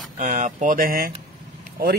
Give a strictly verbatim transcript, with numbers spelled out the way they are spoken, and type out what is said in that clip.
पौधे हैं। और।